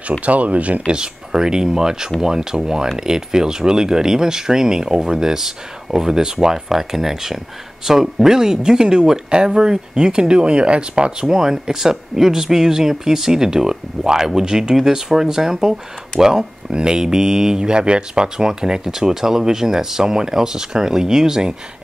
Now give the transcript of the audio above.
Television is pretty much one-to-one. It feels really good, even streaming over this Wi-Fi connection. So really, you can do whatever you can do on your Xbox One, except you'll just be using your PC to do it. Why would you do this, for example? Well, maybe you have your Xbox One connected to a television that someone else is currently using,